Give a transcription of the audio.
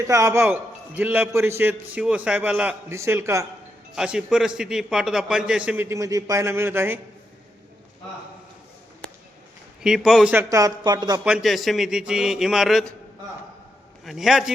अभाव जिल्हा परिषद शिवसाहेबाला दिसेल का, अशी परिस्थिती पाटोदा पंचायत समितीमध्ये पाहायला मिळत आहे. ही पाहू शकतात पाटोदा पंचायत समितीची इमारत आणि ह्याच.